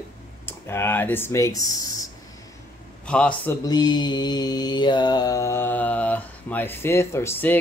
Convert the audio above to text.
This makes possibly my fifth or sixth.